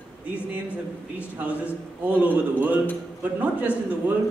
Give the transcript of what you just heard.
These names have reached houses all over the world, but not just in the world.